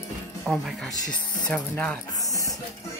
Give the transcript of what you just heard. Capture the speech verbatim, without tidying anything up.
Oh my God, she's so nuts.